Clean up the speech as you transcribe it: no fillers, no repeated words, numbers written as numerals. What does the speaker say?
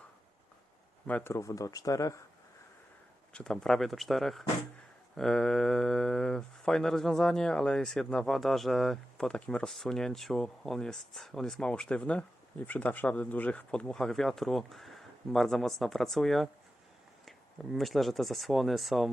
metrów do 4, czy tam prawie do 4. Fajne rozwiązanie, ale jest jedna wada, że po takim rozsunięciu on jest mało sztywny i przy naprawdę dużych podmuchach wiatru bardzo mocno pracuje. Myślę, że te zasłony są